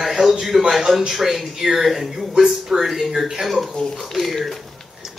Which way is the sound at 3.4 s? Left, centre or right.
Centre.